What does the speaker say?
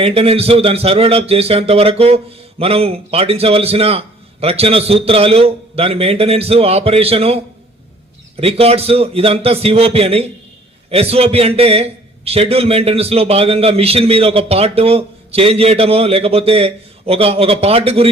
Maintenance దాన్ని surveyed up చేసేంత వరకు మనం పాటించవలసిన రక్షణ సూత్రాలు, దాని maintenance, operation, records, ఇదంతా సిఓపి అని. ఎస్ఓపి అంటే షెడ్యూల్ మెయింటెనెన్స్లో భాగంగా మిషన్ మీద ఒక పార్ట్ చేంజ్ చేయటమో లేకపోతే ఒక పార్ట్ గురించి.